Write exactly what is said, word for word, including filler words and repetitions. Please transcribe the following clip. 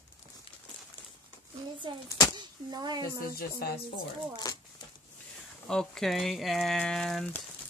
This is normal. This is just size and this is four. Four. Okay, and.